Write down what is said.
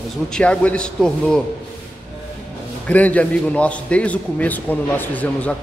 O Thiago, ele se tornou um grande amigo nosso desde o começo, quando nós fizemos a